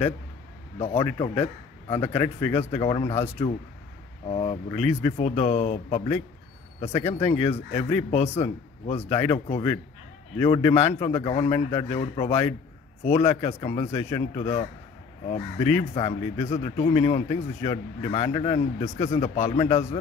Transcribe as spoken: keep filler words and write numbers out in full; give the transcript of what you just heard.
Death, the audit of death, and the correct figures the government has to uh, release before the public. The second thing is every person who has died of COVID, we would demand from the government that they would provide four lakh as compensation to the uh, bereaved family. This is the two minimum things which we have demanded and discussed in the parliament as well.